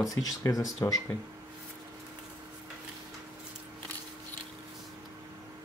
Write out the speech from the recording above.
Классической застежкой.